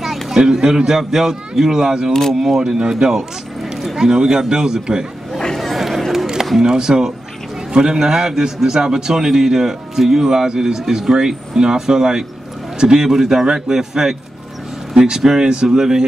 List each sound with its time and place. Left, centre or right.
0.0 s a man's voice: centre
5.6 s a sound: centre
6.6 s a man's voice: centre